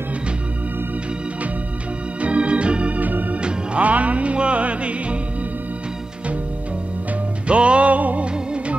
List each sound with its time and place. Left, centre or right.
2.1 s organ: right
3.0 s organ: right
3.3 s music: right
7.4 s music: right